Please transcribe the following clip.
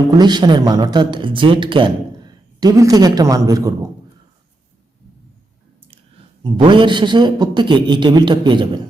ক্যালকুলেশনের মান অর্থাৎ জেড ক্যাল টেবিল থেকে একটা মান বের করব। বইয়ের শেষে প্রত্যেকে এই টেবিলটা পেয়ে যাবেন।